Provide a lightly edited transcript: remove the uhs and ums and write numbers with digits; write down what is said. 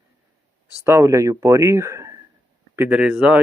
Ставляю поріг, підрізаю.